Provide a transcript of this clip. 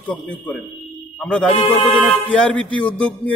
শিক্ষক নিয়োগ করেন। আমরা দাবি করবো যেন টিআরবিটি উদ্যোগ নিয়ে।